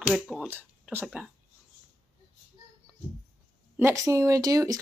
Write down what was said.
Gridboard, just like that. Next thing you want to do is